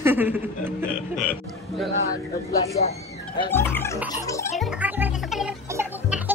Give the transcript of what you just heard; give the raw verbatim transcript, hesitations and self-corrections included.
Oh my God, belanja.